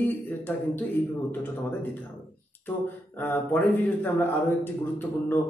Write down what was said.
এইটা কিন্তু এইভাবে উত্তরটা তোমাদের দিতে হবে। তো পরের ভিডিওতে আমরা আরও একটি গুরুত্বপূর্ণ।